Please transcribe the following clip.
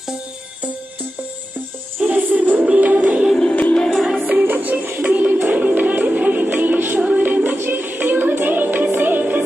रस बूंदिया नयन पिया रास रचे, दिल धड़ धड़ धड़के शोर मचे, यूं देख।